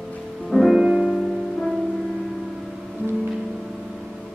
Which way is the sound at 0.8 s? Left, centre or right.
Centre.